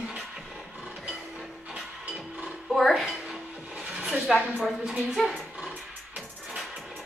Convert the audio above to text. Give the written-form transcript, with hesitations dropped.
Or switch back and forth between the two.